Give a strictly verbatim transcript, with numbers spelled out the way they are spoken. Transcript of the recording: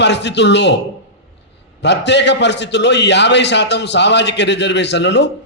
పరిస్థితుల్లో ప్రత్యేక పరిస్థితుల్లో ఈ యాభై శాతం సామాజిక రిజర్వేషన్లను.